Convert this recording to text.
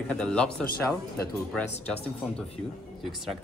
We had a lobster shell that will press just in front of you to extract.